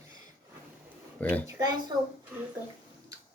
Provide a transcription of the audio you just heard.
왜? 제가 해서 이거.